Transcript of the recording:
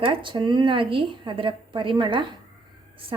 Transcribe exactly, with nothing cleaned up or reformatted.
ಚೆನ್ನಾಗಿ ಅದರ ಪರಿಮಳ.